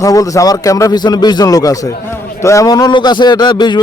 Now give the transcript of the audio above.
কথা বলতেছে, আমার ক্যামেরার পিছনে 20 জন লোক আছে, তো এমনও লোক আছে এটা 20।